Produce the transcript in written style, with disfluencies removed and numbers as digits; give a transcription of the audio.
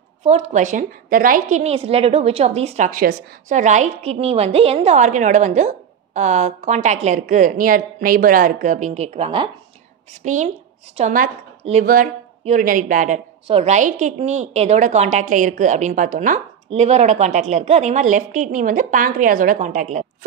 Fourth question, the right kidney is related to which of the structures? So right kidney வந்து எந்த ஆர்கனோட வந்து கான்டாக்டில் இருக்குது, near நெய்பராக இருக்குது அப்படின்னு கேட்குறாங்க. Spleen, stomach, liver, urinary bladder. So right kidney எதோட கான்டாக்டில் இருக்குது அப்படின்னு பார்த்தோம்னா லிவரோட கான்டாக்டில் இருக்குது. அதே மாதிரி லெஃப்ட் கிட்னி வந்து பேங்க்ரியாஸோட கான்டாக்டில்.